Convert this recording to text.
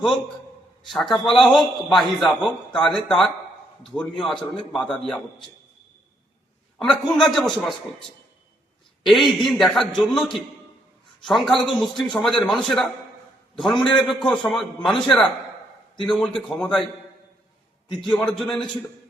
হোক, শাখা পলা হোক বা হিজাব হোক, তাহলে তার ধর্মীয় আচরণে বাধা দেওয়া হচ্ছে। আমরা কোন রাজ্যে বসবাস করছি? এই দিন দেখার জন্য কি সংখ্যালঘু মুসলিম সমাজের মানুষেরা, ধর্মনিরপেক্ষ মানুষেরা তৃণমূলকে ক্ষমতায় তৃতীয়বারের জন্য এনেছিল?